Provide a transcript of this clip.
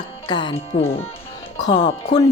การปลูก ขอบคุณ